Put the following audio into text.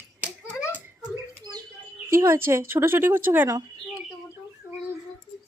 কি হয়েছে, ছোটাছুটি করছো কেন?